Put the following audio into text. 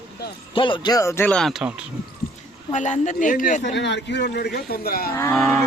చలో చలో చలో అంటా ఉంటారు. వాళ్ళందరినీ. క్యూలో ఉన్నోడికే తొందర.